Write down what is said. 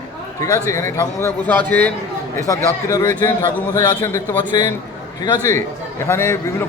ঠিক আছে, এখানে ঠাকুরমশাই বসে আছেন, এসব যাত্রীরা রয়েছেন, ঠাকুরমশাই আছেন, দেখতে পাচ্ছেন। ঠিক আছে, এখানে বিভিন্ন।